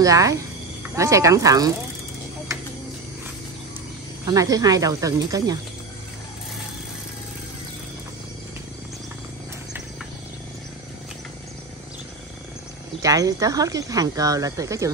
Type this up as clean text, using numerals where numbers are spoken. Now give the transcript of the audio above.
Gái lái xe cẩn thận. Hôm nay thứ hai đầu tuần nha cả nhà. Chạy tới hết cái hàng cờ là từ cái trường.